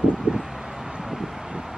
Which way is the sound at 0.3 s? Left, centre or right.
Right.